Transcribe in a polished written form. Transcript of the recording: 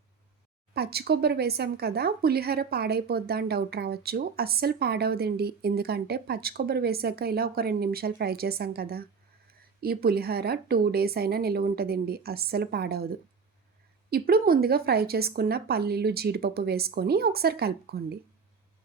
పచ్చి కొబ్బరి వేసాం కదా, పులిహోర పాడైపోద్దా అని డౌట్ రావచ్చు. అస్సలు పాడవదండి. ఎందుకంటే పచ్చి కొబ్బరి వేసాక ఇలా ఒక 2 నిమిషాలు ఫ్రై చేసాం కదా, ఈ పులిహోర 2 డేస్ అయినా నిలువ ఉంటుందండి, అస్సలు పాడవదు. ఇప్పుడు ముందుగా ఫ్రై చేసుకున్న పల్లీలు, జీడిపప్పు వేసుకొని ఒకసారి కలుపుకోండి.